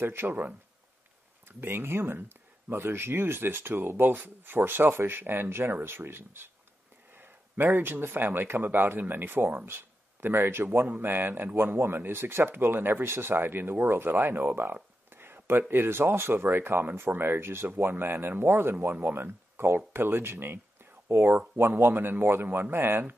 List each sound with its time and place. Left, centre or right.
0.0 s speech: right
1.6 s a man's voice: right